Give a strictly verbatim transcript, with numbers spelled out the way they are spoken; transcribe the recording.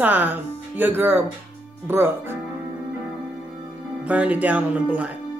Time, your girl Brooke burned it down on the blunt.